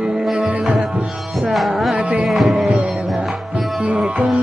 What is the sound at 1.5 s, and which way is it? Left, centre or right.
Music, centre.